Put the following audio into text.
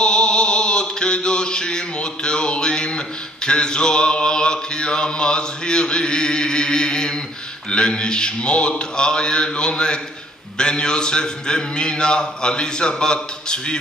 קדושים וטהורים כזוהר הרקיע מזהירים לנשמות אריה לונק בן יוסף ומינה, עליזה בת צבי.